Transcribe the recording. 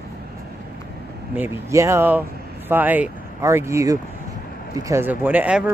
Maybe yell, fight, argue because of whatever